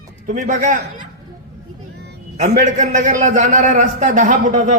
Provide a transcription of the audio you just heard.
तुम्ही बघा, आंबेडकर नगरला जाणारा रस्ता 10 फुटाचा.